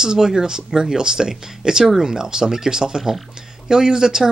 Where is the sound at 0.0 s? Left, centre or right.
Right.